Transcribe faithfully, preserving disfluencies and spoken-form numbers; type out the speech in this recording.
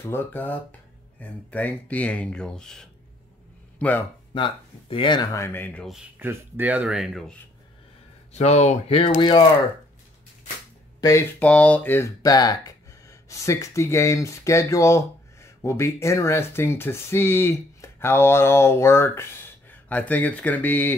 Look up and thank the angels. Well, not the Anaheim Angels, just the other angels. So here we are. Baseball is back. sixty game schedule. Will be interesting to see how it all works. I think it's gonna be